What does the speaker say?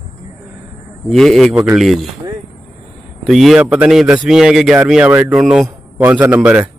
ये एक पकड़ लिए जी। तो ये अब पता नहीं 10वीं है कि 11वीं, अब I don't know कौन सा नंबर है।